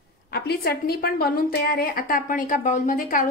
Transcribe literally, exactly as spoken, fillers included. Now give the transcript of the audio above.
आपली चटणी पण बनवून तयार आहे. आता आपण एका बाउलमध्ये काढून.